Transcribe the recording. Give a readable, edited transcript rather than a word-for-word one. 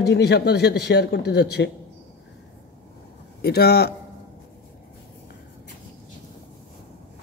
জিনিস আপনাদের সাথে শেয়ার করতে যাচ্ছে। এটা।